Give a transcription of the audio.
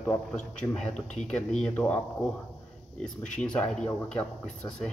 तो आपके पास जिम है तो ठीक है, नहीं है तो आपको इस मशीन से आइडिया होगा कि आपको किस तरह से।